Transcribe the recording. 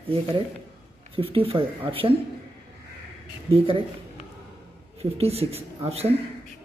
A correct. 55 option B correct. 56 option.